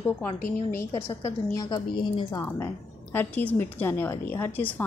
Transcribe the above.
को कंटिन्यू नहीं कर सकता। दुनिया का भी यही निज़ाम है, हर चीज़ मिट जाने वाली है, हर चीज़।